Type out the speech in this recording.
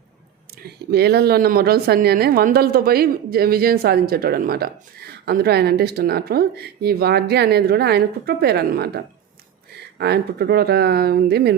వేలల్లో ఉన్న మొరల్స్ అన్నీ అనే వందలతో పోయి విజయం సాధించేటోడు అనమాట. అందులో ఆయన అంటే ఇష్టం నాకు. ఈ వాద్య అనేది కూడా ఆయన పుట్ట పేరు అనమాట. ఆయన పుట్ట కూడా ఉంది. మీరు.